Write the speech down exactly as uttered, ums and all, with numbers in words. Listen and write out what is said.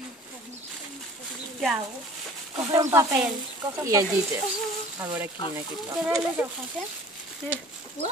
¿Qué hago? Coge un papel. I el lliges. A veure quina aquí toca. Cierra los ojos, ¿eh? Sí.